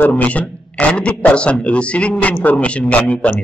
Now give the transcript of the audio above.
Information and the person receiving the information can be punished.